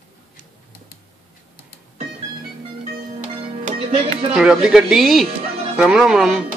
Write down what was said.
रब दी गड्डी। राम राम राम।